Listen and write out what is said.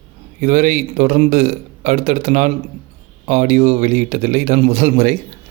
இதுவரை தொடர்ந்து அடுத்தடுத்த நாள் ஆடியோ வெளியிட்டதில்லை, இதான் முதல் முறை.